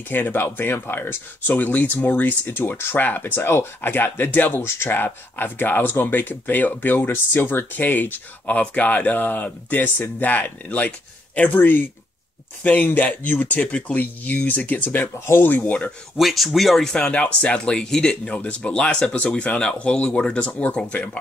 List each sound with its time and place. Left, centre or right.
0.1 s speech: left
16.2 s speech: centre
16.9 s speech: centre